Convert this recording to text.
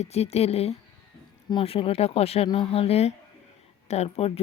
তেলে মশলাটা কষানো হলে তারপর।